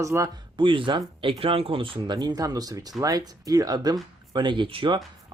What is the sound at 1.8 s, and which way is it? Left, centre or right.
Speech, right.